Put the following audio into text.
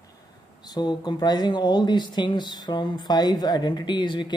So comprising all these things from five identities, we